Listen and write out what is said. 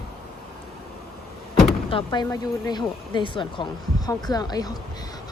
ต่อไปมาอยู่ในส่วนของห้องเครื่องเอ้ย